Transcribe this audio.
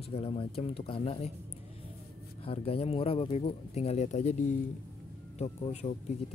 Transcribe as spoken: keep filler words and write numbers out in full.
Segala macam untuk anak nih. Harganya murah Bapak Ibu, tinggal lihat aja di toko Shopee kita.